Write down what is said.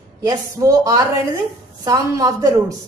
SOR என்னது? Sum of the roots.